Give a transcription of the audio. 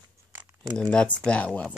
And then that's that level.